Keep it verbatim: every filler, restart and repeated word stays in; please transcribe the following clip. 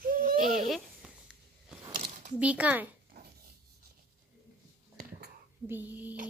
A B कहाँ है? B.